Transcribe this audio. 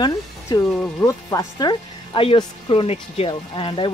To root faster, I use Chronix gel, and I